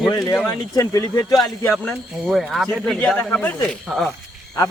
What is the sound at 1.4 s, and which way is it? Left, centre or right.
Speech, centre.